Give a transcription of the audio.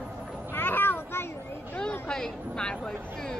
还好我带远一点，就是可以买回去。